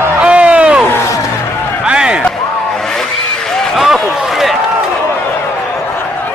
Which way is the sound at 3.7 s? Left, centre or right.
Centre.